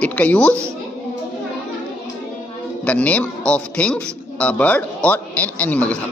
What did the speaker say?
It का use the name of things, a bird और an animal के साथ।